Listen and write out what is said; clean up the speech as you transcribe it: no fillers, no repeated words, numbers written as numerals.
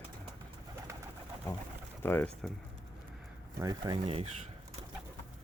O, to jest ten najfajniejszy.